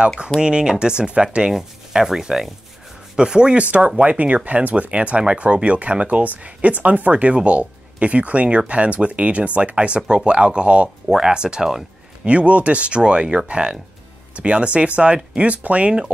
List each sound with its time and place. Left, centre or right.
0.4 s speech: centre